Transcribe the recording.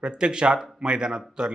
प्रत्यक्षात मैदानात उतरले.